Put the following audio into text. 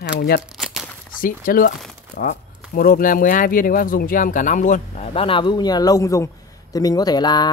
Hàng của Nhật, xịn chất lượng. Đó, một hộp là 12 viên thì các bác dùng cho em cả năm luôn. Đấy, bác nào ví dụ như là lâu không dùng thì mình có thể là.